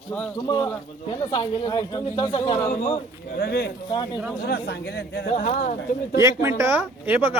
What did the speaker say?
तुम्हाला त्यांना सांगितलं, तुम्ही तसं करा ना मग. हा, तुम्ही तसं एक मिनिट, हे बघा.